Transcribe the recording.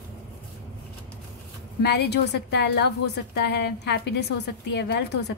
Marriage हो सकता है, लव हो सकता है, हैप्पीनेस हो सकती है, वेल्थ हो सकती है।